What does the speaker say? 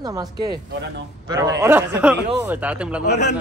Nada más que. Ahora no. Pero ahora hace frío, estaba temblando la mano.